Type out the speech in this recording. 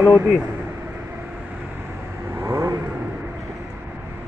Lodi.